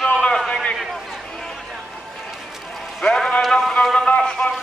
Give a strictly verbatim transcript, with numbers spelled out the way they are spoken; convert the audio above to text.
Denk ik. We hebben het dan vandaag.